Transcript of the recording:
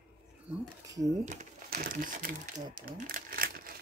Okay, you can sleeve that one.